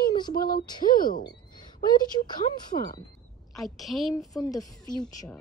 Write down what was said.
Name is Willow too. Where did you come from? I came from the future.